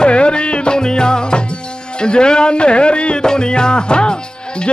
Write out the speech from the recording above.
अंधेरी दुनिया, जे अंधेरी दुनिया, हाँ।